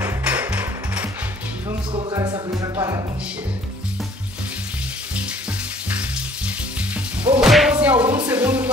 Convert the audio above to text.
E vamos colocar essa banheira para encher. Voltamos em alguns segundos.